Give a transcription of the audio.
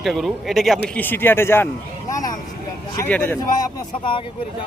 একটা গরু, এটা কি আপনি কি সিটি হাটে যান? না না, আমি সিটি হাটে যান। ভাই, আপনার সাথে আগে করেছি।